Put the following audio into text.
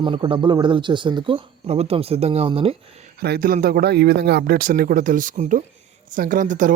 మనకు డబ్బులు విడుదల చేసేందుకు ప్రభుత్వం సిద్ధంగా ఉందని రైతులంతా కూడా ఈ విధంగా అప్డేట్స్ అన్నీ కూడా తెలుసుకుంటూ సంక్రాంతి తర్వాత.